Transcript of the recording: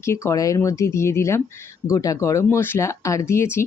কড়াইয়ের মধ্যে দিয়ে দিলাম গোটা গরম মশলা আর দিয়েছি।